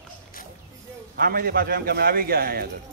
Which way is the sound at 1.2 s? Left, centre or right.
Right.